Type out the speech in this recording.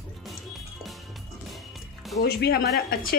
गोश्त भी हमारा अच्छे।